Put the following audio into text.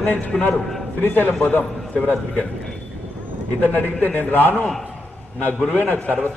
నిర్ణయించుకున్నారు, శ్రీశైలం పోదాం శివరాత్రికి అని. ఇతన్ని అడిగితే నేను రాను, నా గురువే నాకు సర్వస్వం.